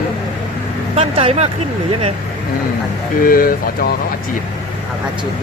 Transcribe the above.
ตั้งใจมากขึ้นหรือยังไง คือสจเขาอัดฉีด ครับอาชีพ